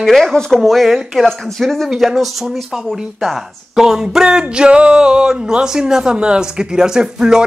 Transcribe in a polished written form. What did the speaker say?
Cangrejos como él que las canciones de villanos son mis favoritas. Con Brillo no hace nada más que tirarse flores.